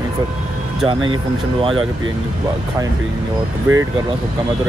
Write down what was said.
फिर जाना ही है फंक्शन, वहाँ जाके पियेंगे, खाएँ पियेंगे। और वेट कर रहा हूँ सबका, मैं तो।